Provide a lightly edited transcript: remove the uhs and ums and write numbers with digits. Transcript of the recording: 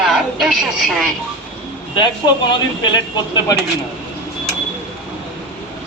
এসেছে। দেখবো কোনোদিন প্লেট করতে পারি কিনা।